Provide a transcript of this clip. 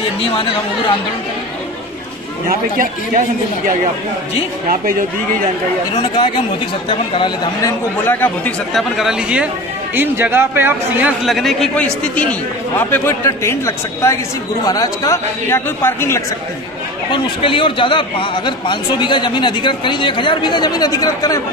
ये नहीं माने तो हम उग्र आंदोलन करेंगे। यहाँ पे क्या क्या संशोधन किया गया आपको? जी, यहाँ पे जो दी गई जानकारी, इन्होंने कहा कि हम भौतिक सत्यापन करा लेते हैं। हमने इनको बोला कि आप भौतिक सत्यापन करा लीजिए, इन जगह पे आप सिंहासन लगने की कोई स्थिति नहीं है। वहाँ पे कोई टेंट लग सकता है किसी गुरु महाराज का, या कोई पार्किंग लग सकती है। अपन उसके लिए और ज़्यादा अगर 500 बीघा जमीन अधिकृत करी तो 1000 बीघा जमीन अधिकृत करें।